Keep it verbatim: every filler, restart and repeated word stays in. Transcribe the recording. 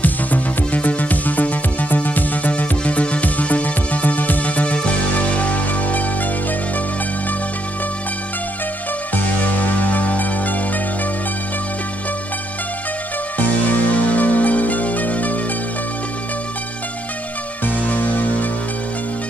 (no speech)